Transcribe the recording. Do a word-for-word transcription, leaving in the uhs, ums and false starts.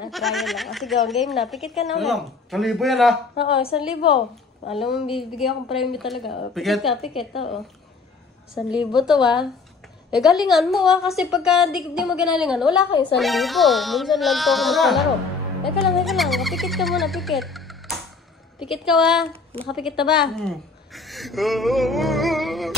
Trial lang. Ah, sige, oh, game na. Pikit ka na ulit. Ano lang? Isang libo yan ah. Oo, isang libo. Alam mo, bibigyan akong premyo talaga. Oh, pikit Pikit. ka, pikit, oo. Isang libo to, ah. Eh, galingan mo, ah. Kasi pagka di, di mo ginalingan, wala kayong isang libo. Minsan lang to ako magpalaro. Teka lang, teka lang. Pikit ka muna, pikit. Pikit ka, ah. Nakapikit na ba? Hmm.